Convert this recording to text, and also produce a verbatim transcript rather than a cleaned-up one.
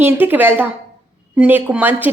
ఇంటికి వెళ్దాం, నీకు మంచి.